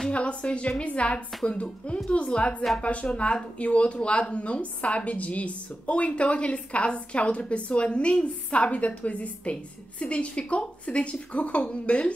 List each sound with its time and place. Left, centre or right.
0.1 s a woman's voice: left